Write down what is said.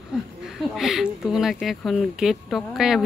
তো ওনাকে এখন গেট টপকায়া।